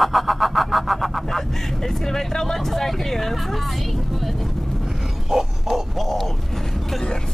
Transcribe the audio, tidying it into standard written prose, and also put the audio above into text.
Ele disse que ele vai traumatizar crianças. Ho, ho, ho!